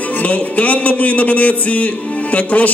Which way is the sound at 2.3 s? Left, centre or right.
Left.